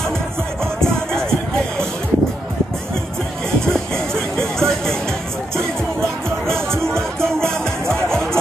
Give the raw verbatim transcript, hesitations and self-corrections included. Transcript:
That's right, on time is tricky. Tricky, tricky, tricky, tricky. Tricky to rock around, to rock around. That's right, on time.